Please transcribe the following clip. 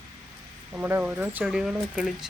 നമ്മുടെ ഓരോ ചെടികളും കിളിച്ച്.